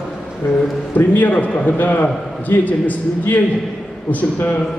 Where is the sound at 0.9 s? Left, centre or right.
Left.